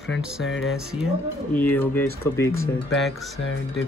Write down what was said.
Front side ऐसी है, ये हो गया इसका back side. Back side.